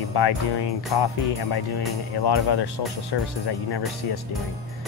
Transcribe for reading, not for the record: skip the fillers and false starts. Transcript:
By doing coffee and by doing a lot of other social services that you never see us doing.